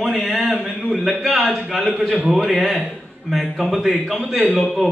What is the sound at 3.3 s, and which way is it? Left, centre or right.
Speech, centre.